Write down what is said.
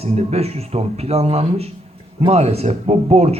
500 ton planlanmış. Maalesef bu borç.